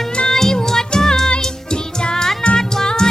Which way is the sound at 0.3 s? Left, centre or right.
Centre.